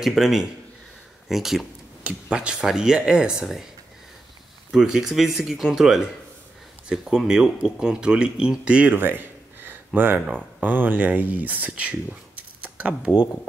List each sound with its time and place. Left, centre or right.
0.0 s speech: centre
2.0 s speech: centre
4.6 s speech: centre
9.0 s a sound: right
10.6 s speech: right